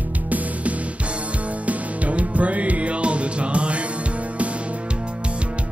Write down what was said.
Don't pray all the time.